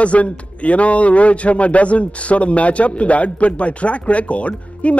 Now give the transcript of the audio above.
Doesn't, you know, Rohit Sharma doesn't sort of match up to that, but by track record, he